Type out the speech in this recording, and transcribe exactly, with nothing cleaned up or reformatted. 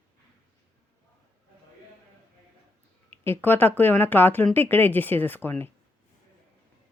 ఎక్కువ తక్కువ ఏమైనా క్లాత్లు ఉంటే ఇక్కడే అడ్జస్ట్ చేసేసుకోండి.